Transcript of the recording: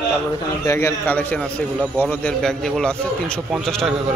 তারপর এখানে ব্যাগের কালেকশন আছে, এগুলো বড়দের ব্যাগ যেগুলো আছে 350 টাকা করে।